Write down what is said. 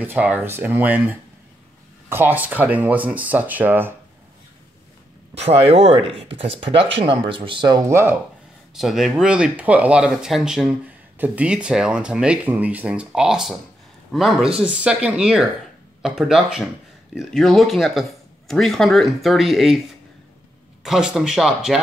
Guitars and when cost cutting wasn't such a priority because production numbers were so low. So they really put a lot of attention to detail into making these things awesome. Remember, this is second year of production. You're looking at the 338th custom shop.